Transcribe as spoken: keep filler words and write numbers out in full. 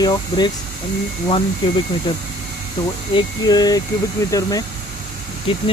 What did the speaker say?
Of bricks in one cubic meter. तो एक cubic metre में कितनी।